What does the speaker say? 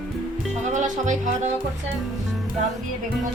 সকালবেলা সবাই খাওয়া দাওয়া করছে, ডাল দিয়ে বেগুন।